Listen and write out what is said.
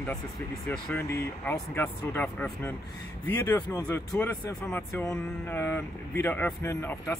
Das ist wirklich sehr schön. Die Außengastro darf öffnen. Wir dürfen unsere Touristinformationen wieder öffnen. Auch das